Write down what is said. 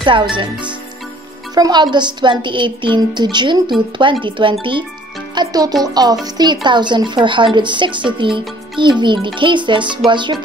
Thousands. From August 2018 to June 2, 2020, a total of 3,463 EVD cases was reported.